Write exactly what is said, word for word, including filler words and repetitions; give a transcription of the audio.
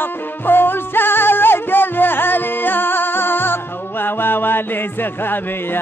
وسالق عليا. هو هو اللي سخابية.